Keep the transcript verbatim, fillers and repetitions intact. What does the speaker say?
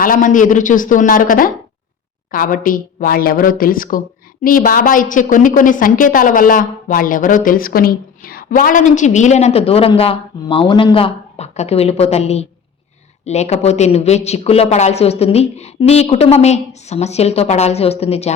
చాలామంది ఎదురు చూస్తూ ఉన్నారు కదా. కాబట్టి వాళ్ళెవరో తెలుసుకో. నీ బాబా ఇచ్చే కొన్ని కొన్ని సంకేతాల వల్ల వాళ్ళెవరో తెలుసుకొని వాళ్ళ నుంచి వీలైనంత దూరంగా మౌనంగా పక్కకి వెళ్ళిపో తల్లి. లేకపోతే నువ్వే చిక్కుల్లో పడాల్సి వస్తుంది, నీ కుటుంబమే సమస్యలతో పడాల్సి వస్తుంది.